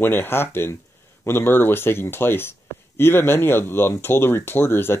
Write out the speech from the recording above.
When it happened, when the murder was taking place. Even many of them told the reporters that